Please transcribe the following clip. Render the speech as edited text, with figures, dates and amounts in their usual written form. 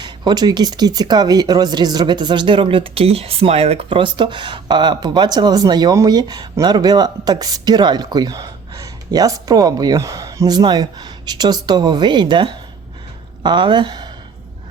Хочу якийсь такий цікавий розріз зробити. Завжди роблю такий смайлик просто. А побачила в знайомої, вона робила так спіралькою. Я спробую. Не знаю, що з того вийде, але.